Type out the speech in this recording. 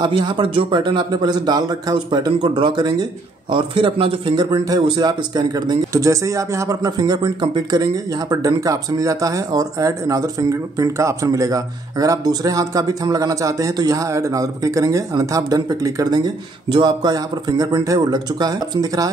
अब यहाँ पर जो पैटर्न आपने पहले से डाल रखा है उस पैटर्न को ड्रॉ करेंगे और फिर अपना जो फिंगरप्रिंट है उसे आप स्कैन कर देंगे। तो जैसे ही आप यहाँ पर अपना फिंगरप्रिंट कंप्लीट करेंगे, यहाँ पर डन का ऑप्शन मिल जाता है और add another fingerprint का ऑप्शन मिलेगा। अगर आप दूसरे हाथ का भी थंब लगाना चाहते हैं तो यहाँ ऐड अनदर पर क्लिक करेंगे, अन्यथा आप डन पर क्लिक कर देंगे। जो आपका यहाँ पर फिंगरप्रिंट है वो लग चुका है, ऑप्शन दिख रहा है।